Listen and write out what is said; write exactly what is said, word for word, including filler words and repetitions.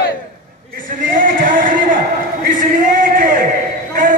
इसलिए क्या आखिरी बात, इसलिए कि।